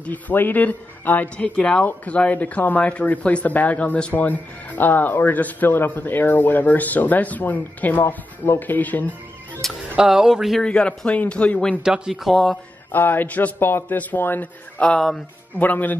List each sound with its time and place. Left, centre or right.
0.0 s speech: left
9.6 s speech: centre
9.9 s speech: centre
10.6 s speech: centre
11.8 s speech: centre
12.9 s speech: left
14.8 s speech: centre
15.6 s speech: left